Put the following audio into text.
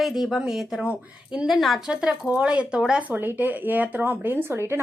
தீபம் ஏற்றுறோம், இந்த நட்சத்திர கோலயத்தோட சொல்லிட்டு ஏற்றுறோம் அப்படின்னு சொல்லிட்டு.